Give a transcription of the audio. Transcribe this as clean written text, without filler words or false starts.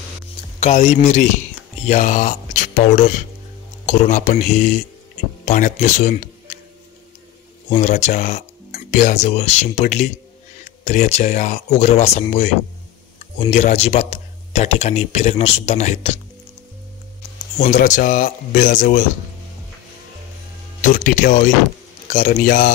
काळी मिरी या पावडर करून आपण ही पाण्यात मिसळून उंदराच्या बिळाजवळ शिंपडली तर याच्या या उग्रवासांमुळे उंदीर अजिबात त्या ठिकाणी फिरकणारसुद्धा नाहीत. उंदराच्या बिळाजवळ तुरटी ठेवावी, कारण या.